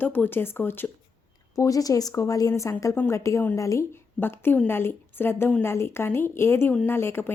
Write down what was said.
పూజ చేసుకోవచ్చు. పూజ చేసుకోవాలి అనే సంకల్పం గట్టిగా ఉండాలి, భక్తి ఉండాలి, శ్రద్ధ ఉండాలి. కానీ ఏది ఉన్నా లేకపోయినా.